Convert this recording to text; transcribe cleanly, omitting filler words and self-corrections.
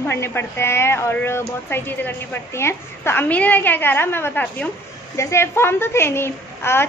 भरने पड़ते हैं और बहुत सारी चीज़ें करनी पड़ती हैं। तो अम्मी ने ना क्या करा, मैं बताती हूँ। जैसे फॉर्म तो थे नहीं,